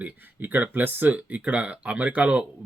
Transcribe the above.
ఇక్కడ ప్లస్ ఇక్కడ అమెరికాలో.